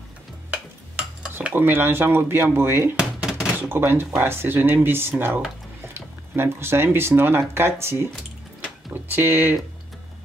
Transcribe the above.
Soki omélange yango bien boye, soki obandi koassaisonner mbisi na yo, na kosala mbisi na yo na kati, otie.